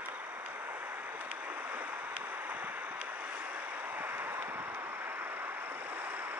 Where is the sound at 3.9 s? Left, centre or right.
Right.